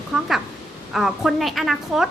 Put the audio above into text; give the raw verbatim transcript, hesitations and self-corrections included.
ข้องกับ คนในอนาคต